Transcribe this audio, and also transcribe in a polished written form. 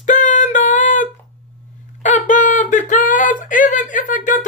Stand out above the crowds, even if I got.